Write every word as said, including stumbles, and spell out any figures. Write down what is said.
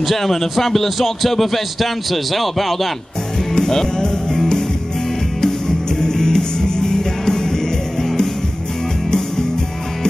Gentlemen, the fabulous Oktoberfest dancers. How about that? Uh,